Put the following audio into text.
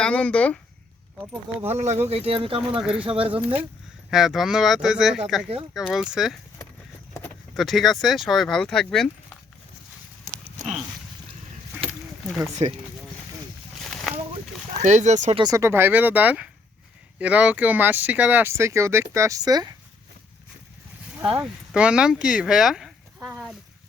আনন্দ। অপরকেও ভালো লাগুক, এটাই আমি কামনা করি সবার জন্য। হ্যাঁ, ধন্যবাদ। ওই যে ধন্যবাদ আপনাকেও। কাকা বলছে। তো ঠিক আছে, সবাই ভালো থাকবেন। ঠিক আছে। এই যে ছোট ছোট ভাই বেরাদার, এরাও কেউ মাছ শিকারে আসছে, কেউ দেখতে আসছে। তোমার নাম কি ভাইয়া?